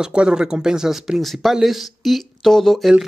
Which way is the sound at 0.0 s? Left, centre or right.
Right.